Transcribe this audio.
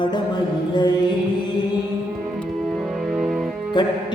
மடமயிலை கட்டி.